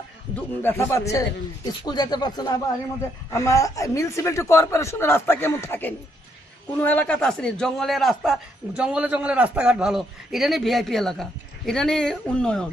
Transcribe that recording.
ব্যথা পাচ্ছে, স্কুল যেতে পারছে না। বা এর মধ্যে আমার মিউনিসিপ্যালিটি কর্পোরেশনের রাস্তা কেমন থাকেনি, কোনো এলাকাতে আসেনি। জঙ্গলের রাস্তা, জঙ্গলে জঙ্গলে রাস্তাঘাট ভালো, এটা নিয়ে ভিআইপি এলাকা, এটা নিয়ে উন্নয়ন।